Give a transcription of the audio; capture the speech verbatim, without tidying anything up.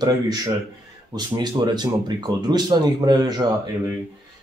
Previše u smislu recimo priko društvenih mreža ili.